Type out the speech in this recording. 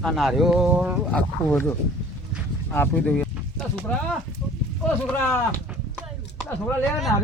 આ નારિયેળ આખું બધું આપી દઈએ. છોકરા, ઓ છોકરા, છોકરા, લે.